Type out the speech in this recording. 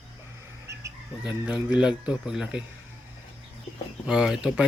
Magandang dilag to paglaki. Oh, ito pa.